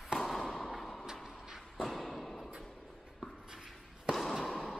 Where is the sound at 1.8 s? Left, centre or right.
Centre.